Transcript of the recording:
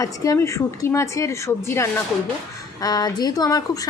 আজকে আমি শুটকি মাছের সবজি রান্না করব। যেহেতু আমার খুব